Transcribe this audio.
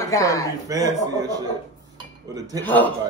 Trying to be fancy and shit. With a TikTok.